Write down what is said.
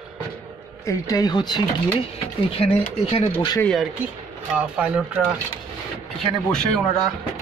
এইটাই হচ্ছে গিয়ে এখানে বসেই আর কি পাইলটরা এখানে বসেই ওনারা।